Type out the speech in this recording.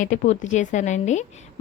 అయితే పూర్తి చేశానండి.